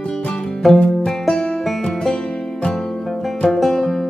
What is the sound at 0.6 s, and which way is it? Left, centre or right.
Music, centre.